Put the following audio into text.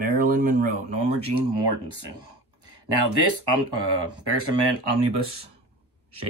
Marilyn Monroe, Norma Jean Mortenson. Now this Barrister Man Omnibus.